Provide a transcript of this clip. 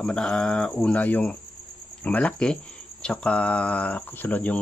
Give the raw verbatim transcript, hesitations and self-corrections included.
Uh, una yung malaki, tsaka sunod yung